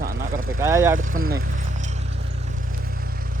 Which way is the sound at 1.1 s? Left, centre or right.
Right.